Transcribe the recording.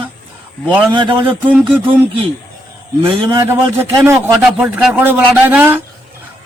বড় মেয়েটা বলছে টুমকি টুমকি। মেজো মেয়েটা বলছে কেন কটা পরিষ্কার করে বলা যায় না?